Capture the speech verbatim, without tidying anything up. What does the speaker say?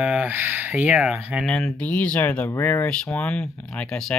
Uh, yeah, and then these are the rarest one. Like I said.